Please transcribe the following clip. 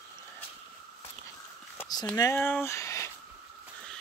So now